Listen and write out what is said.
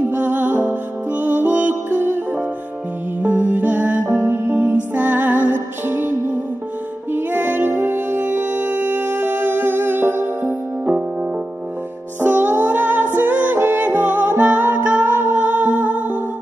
は遠く三浦岬も見える。空杉の中を。